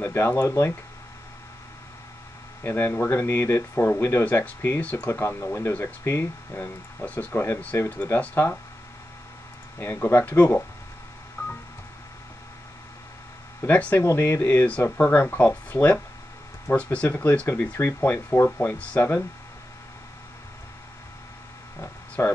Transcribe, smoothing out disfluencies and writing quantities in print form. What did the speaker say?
The download link. And then we're going to need it for Windows XP, so click on the Windows XP, and let's just go ahead and save it to the desktop and go back to Google. The next thing we'll need is a program called Flip. More specifically, it's going to be 3.4.7. Sorry.